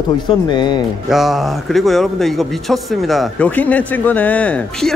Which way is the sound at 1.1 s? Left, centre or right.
Centre.